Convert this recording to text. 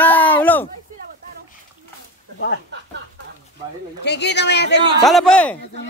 Diablo. Chiquito, voy a hacer mi Sale pues.